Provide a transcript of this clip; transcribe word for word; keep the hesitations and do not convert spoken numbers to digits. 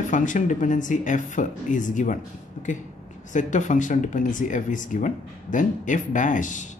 Function dependency F is given. Okay, set of functional dependency F is given, then F dash.